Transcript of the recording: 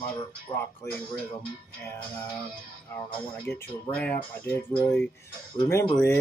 Robert Rockley rhythm, and I don't know, when I get to a rap, I did really remember it.